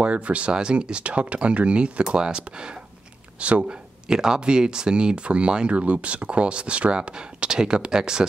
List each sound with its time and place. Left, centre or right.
0.0 s speech: right
4.1 s speech: centre